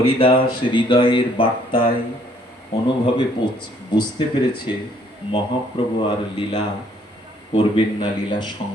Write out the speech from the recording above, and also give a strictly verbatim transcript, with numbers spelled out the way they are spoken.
হরিদাস হৃদয়ের বার্তায় অনুভবে বুঝতে পেরেছে মহাপ্রভু আর লীলা করবেন না, লীলা।